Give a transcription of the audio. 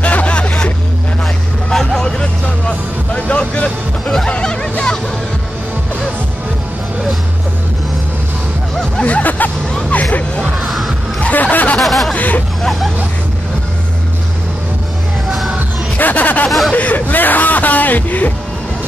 I'm not gonna turn up. I'm not gonna turn up. Leroy!